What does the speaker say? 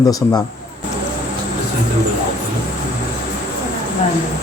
சந்தோஷம்தான்.